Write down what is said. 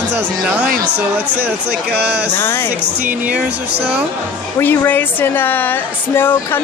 Since I was 9, so let's say that's like 16 years or so. Were you raised in a snow country?